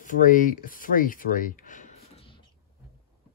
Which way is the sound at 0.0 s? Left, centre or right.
Left.